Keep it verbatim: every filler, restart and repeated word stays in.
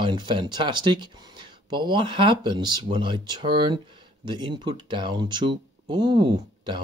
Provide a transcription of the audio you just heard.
Fantastic. But what happens when I turn the input down to, ooh, down